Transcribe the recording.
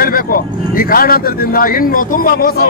ಹೇಳ್ಬೇಕು. ಈ ಕಾರಣಾಂತರದಿಂದ ಇನ್ನು ತುಂಬಾ ಮೋಸ.